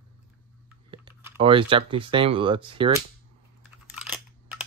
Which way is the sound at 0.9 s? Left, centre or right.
Centre.